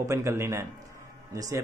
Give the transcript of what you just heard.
Open कर लेना है। जैसे।